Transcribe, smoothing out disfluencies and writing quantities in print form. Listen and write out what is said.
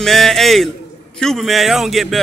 Man, hey, Cuba, man, y'all don't get better.